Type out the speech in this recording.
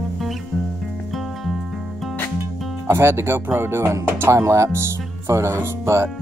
I've had the GoPro doing time-lapse photos, but